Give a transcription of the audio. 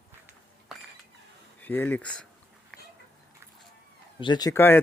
Фелікс. Вже чекає.